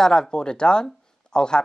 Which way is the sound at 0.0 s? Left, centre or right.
Left.